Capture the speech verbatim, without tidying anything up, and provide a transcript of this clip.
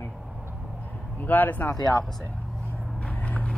I'm glad it's not the opposite.